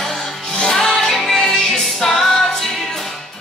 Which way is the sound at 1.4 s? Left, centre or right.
Left.